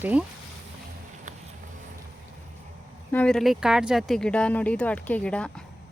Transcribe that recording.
ನಾವಿದರಲ್ಲಿ ಕಾಡು ಜಾತಿ ಗಿಡ ನೋಡಿ, ಇದು ಅಡಿಕೆ ಗಿಡ.